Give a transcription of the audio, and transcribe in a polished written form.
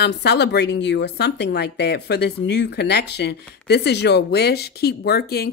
celebrating you or something like that for this new connection. This is your wish. Keep working.